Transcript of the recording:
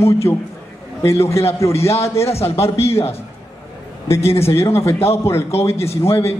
Mucho, en los que la prioridad era salvar vidas de quienes se vieron afectados por el COVID-19.